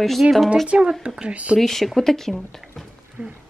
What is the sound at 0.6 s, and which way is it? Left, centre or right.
Speech, right.